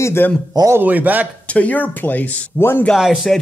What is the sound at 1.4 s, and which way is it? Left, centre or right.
Speech, left.